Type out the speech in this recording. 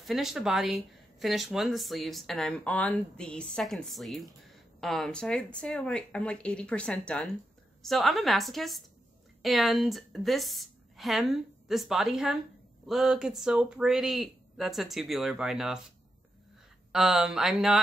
Finish the body, finish one of the sleeves, and I'm on the second sleeve. So I'd say I'm like 80% done. So I'm a masochist, and this hem, this body hem, look, it's so pretty. That's a tubular bindoff. I'm not